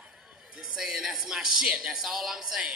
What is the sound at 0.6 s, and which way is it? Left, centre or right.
Speech, centre.